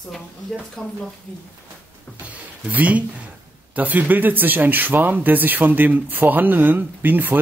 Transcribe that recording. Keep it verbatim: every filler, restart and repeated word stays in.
So, und jetzt kommt noch wie. Wie? Dafür bildet sich ein Schwarm, der sich von dem vorhandenen Bienenvolk.